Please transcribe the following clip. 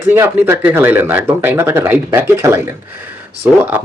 উইংয়ে আপনি তাকে খেলাইলেন না, একদম টাইনা তাকে রাইট ব্যাকে খেলাইলেন। সো।